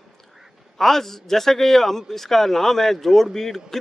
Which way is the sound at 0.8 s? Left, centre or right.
Centre.